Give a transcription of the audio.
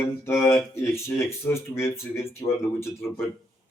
161 web series किंवा लघुचित्रपट.